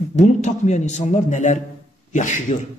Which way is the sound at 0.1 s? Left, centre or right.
Left.